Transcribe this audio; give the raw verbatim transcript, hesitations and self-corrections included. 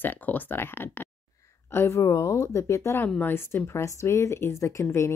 Set course that I had. Overall, the bit that I'm most impressed with is the convenience.